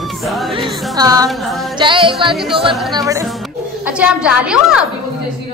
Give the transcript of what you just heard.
हाँ, चाहे एक बार के दो बार करना पड़े। अच्छा आप जा रहे हो आप?